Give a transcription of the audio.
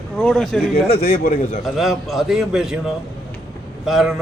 ரோடும் சரி. இதுக்கு என்ன செய்ய போறீங்க சார்? அதான் அதையும் பேசணும். காரணம்.